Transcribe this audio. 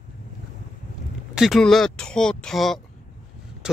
ထံချုးလၢထီထီ